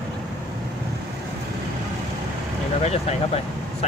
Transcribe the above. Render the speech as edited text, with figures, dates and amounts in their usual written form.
นี่เราก็จะใส่เข้าไปใส่